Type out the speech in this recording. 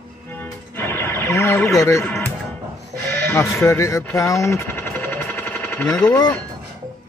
Yeah, we got it. Last credit a pound. We're going to go up.